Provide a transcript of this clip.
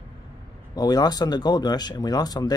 Well, we lost on the Gold Rush, and we lost on